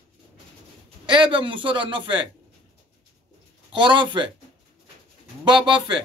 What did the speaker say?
E bɛ muso dɔ nɔfɛ kɔrɔn fɛ, baba fɛ.